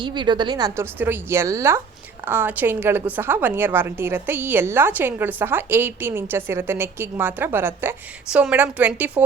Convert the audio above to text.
ಈ ವಿಡಿಯೋದಲ್ಲಿ ನಾನು ತೋರಿಸ್ತಿರೋ ಎಲ್ಲ ಚೈನ್ಗಳಿಗೂ ಸಹ 1 ಇಯರ್ ವಾರಂಟಿ ಇರುತ್ತೆ. ಈ ಎಲ್ಲ ಚೈನ್ಗಳು ಸಹ 18 ಇಂಚಸ್ ಇರುತ್ತೆ, ನೆಕ್ಕಿಗೆ ಮಾತ್ರ ಬರುತ್ತೆ. So madam, 24.